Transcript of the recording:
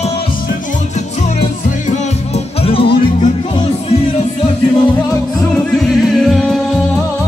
Loše muđe cure zaigraš, harmonika ko svira, svaki momak surdira.